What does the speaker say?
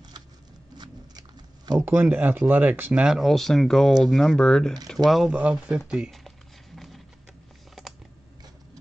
Oakland Athletics, Matt Olson gold, numbered 12 of 50.